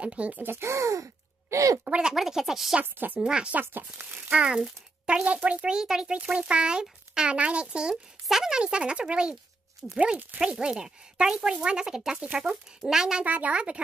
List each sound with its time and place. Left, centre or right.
0.0 s speech: centre
0.7 s gasp: right
1.9 s speech: centre
2.8 s speech: right
3.2 s speech: centre
3.6 s speech: right
4.3 s speech: centre
9.8 s speech: centre
10.4 s speech: centre
13.2 s speech: right